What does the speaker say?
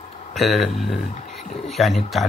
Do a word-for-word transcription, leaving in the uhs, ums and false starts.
يعني تاع.